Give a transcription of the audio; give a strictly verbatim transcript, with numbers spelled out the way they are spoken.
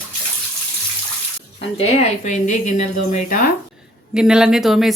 అంతే, అయిపోయింది గిన్నెలు తోమేట. గిన్నెలన్నీ తోమేసి.